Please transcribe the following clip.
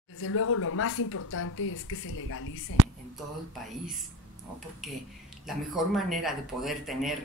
Desde luego, lo más importante es que se legalice en todo el país, ¿no? Porque la mejor manera de poder tener